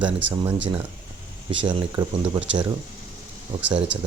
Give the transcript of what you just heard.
దానికి సంబంధించిన విషయాలను ఇక్కడ పొందుపరిచారు. ఒకసారి చదవండి.